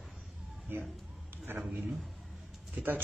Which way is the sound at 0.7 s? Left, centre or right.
Right.